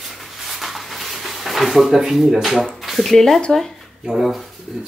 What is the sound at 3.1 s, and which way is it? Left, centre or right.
Speech, centre.